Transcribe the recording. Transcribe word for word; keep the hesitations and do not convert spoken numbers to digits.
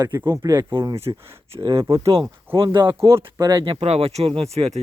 Комплект повністю. Е, Потім Honda Accord, передня права чорного цвета.